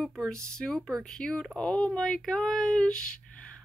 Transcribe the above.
Super, super cute. Oh my gosh.